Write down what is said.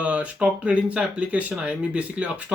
Stock ट्रेडिंगचं application आहे. मी basically Upstox.